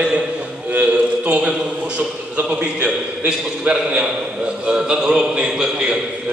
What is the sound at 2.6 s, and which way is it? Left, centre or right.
A man's voice, right.